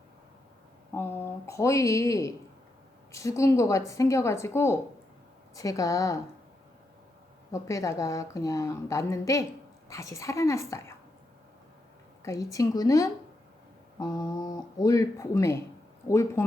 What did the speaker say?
거의 죽은 것 같이 생겨가지고 제가 옆에다가 그냥 놨는데 다시 살아났어요. 그러니까 이 친구는 올 봄에.